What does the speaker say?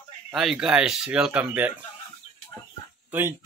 Hi guys, welcome back.